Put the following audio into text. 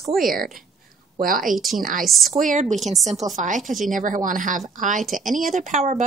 Squared. Well, 18i squared, we can simplify because you never want to have I to any other power above.